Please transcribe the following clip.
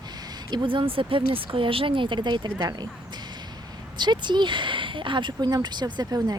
i budzące pewne skojarzenia itd., itd. Trzeci, aha, przypominam oczywiście opcja pełna.